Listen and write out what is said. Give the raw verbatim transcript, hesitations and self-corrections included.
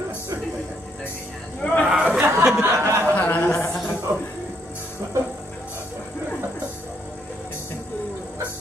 Ito yung ganyan.